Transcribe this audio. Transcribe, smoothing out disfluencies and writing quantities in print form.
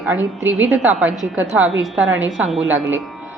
आणि त्रिविध तापांची कथा विस्ताराने सांगू लागले.